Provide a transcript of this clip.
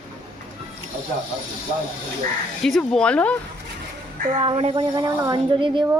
কিছু বলো। তো আমরা এখন এখানে আমরা অঞ্জলি দেবো।